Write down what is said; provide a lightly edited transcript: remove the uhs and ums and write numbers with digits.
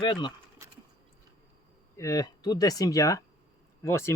Видно. Тут де сім'я, во.